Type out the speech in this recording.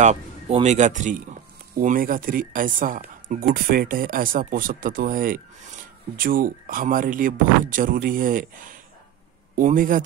आप ओमेगा 3 ऐसा good fat है, ऐसा पोषक तत्व है जो हमारे लिए बहुत ज़रूरी है। ओमेगा।